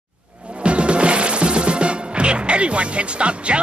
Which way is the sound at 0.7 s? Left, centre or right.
Right.